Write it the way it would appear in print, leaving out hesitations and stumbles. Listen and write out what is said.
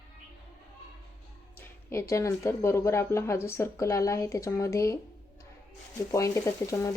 याच्यानंतर बरोबर आपला हा जो सर्कल आला आहे त्याच्यामध्ये जे पॉईंट येतात त्याच्यामध्ये.